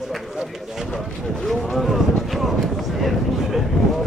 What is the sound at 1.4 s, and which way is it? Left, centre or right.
Boat, centre.